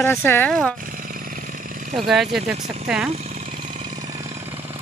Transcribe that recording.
तरह से है। तो गाइस ये देख सकते हैं।